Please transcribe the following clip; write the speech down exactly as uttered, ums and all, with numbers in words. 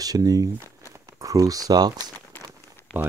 Cushioning Crew Socks by.